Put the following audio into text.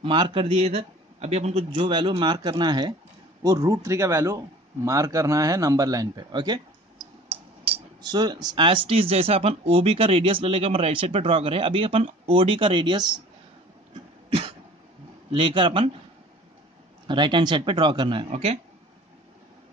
Mark कर दिए इधर। अभी अपन को जो वैल्यू मार्क करना है वो √3 का वैल्यू मार्क करना है नंबर लाइन पे। Okay, so as it is जैसा अपन OB का रेडियस ले लेकर अपन राइट साइड पे ड्रॉ करें, अभी अपन OD का रेडियस लेकर अपन right hand side पे ड्रॉ करना है। ओके।